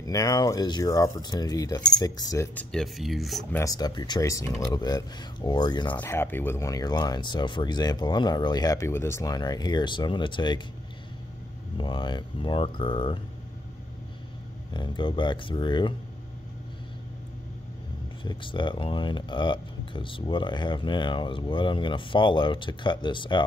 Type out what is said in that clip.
Now is your opportunity to fix it if you've messed up your tracing a little bit or you're not happy with one of your lines. So for example, I'm not really happy with this line right here, so I'm going to take my marker and go back through and fix that line up, because what I have now is what I'm going to follow to cut this out.